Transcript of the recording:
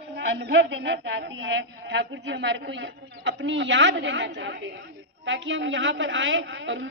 अनुभव देना चाहती है, ठाकुर जी हमारे को अपनी याद देना चाहते हैं, ताकि हम यहाँ पर आए और।